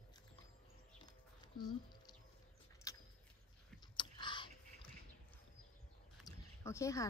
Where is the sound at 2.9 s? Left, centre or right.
Centre.